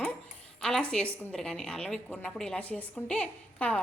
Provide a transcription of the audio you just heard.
అలా చేసుకుందరు. కానీ అల్లం ఎక్కువ ఉన్నప్పుడు ఇలా చేసుకుంటే కావాలి.